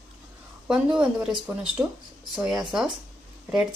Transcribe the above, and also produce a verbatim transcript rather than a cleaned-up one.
ಒಂದು ಒಂದೂವರೆ ಸ್ಪೂನಷ್ಟು soya sauce, red.